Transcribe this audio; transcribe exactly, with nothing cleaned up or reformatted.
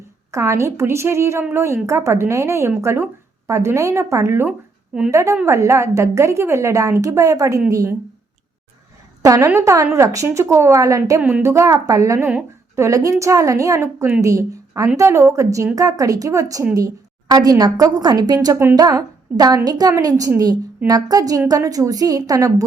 కానీ పులి శరీరంలో ఇంకా పదునైన ఎముకలు, పదునైన పళ్ళు ఉండడం వల్ల దగ్గరికి వెళ్ళడానికి భయపడింది. తనను తాను రక్షించుకోవాలంటే ముందుగా ఆ పళ్ళను తొలగించాలని అనుకుంది. అంతలో ఒక జింక అక్కడికి వచ్చింది. అది నక్కకు కనిపించకుండా దాన్ని గమనించింది. నక్క జింకను చూసి తన.